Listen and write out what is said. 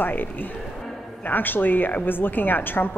Society. Actually, I was looking at Trump.